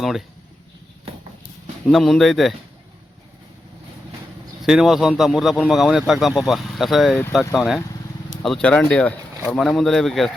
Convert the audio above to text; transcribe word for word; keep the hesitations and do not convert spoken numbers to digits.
ನೋಡಿ, ಇನ್ನು ಮುಂದೆ ಐತೆ. ಶ್ರೀನಿವಾಸ ಅಂತ ಮೂರ್ದಪ್ಪನ ಮಗ, ಅವನೇ ಎತ್ತಾಕ್ತಾನ ಪಾಪ, ಕಸ ಎತ್ತಾಕ್ತಾವನೆ. ಅದು ಚರಂಡಿ ಅವ್ರ ಮನೆ ಮುಂದಲೇ.